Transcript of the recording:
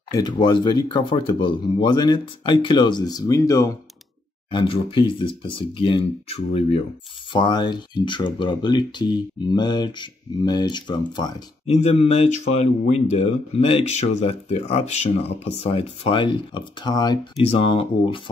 It was very comfortable, wasn't it? I close this window and repeat this pass again to review. File, interoperability, merge, merge from file. In the merge file window, make sure that the option opposite file of type is on all.